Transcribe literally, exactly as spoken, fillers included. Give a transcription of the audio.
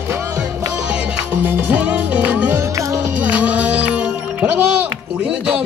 뭐라고?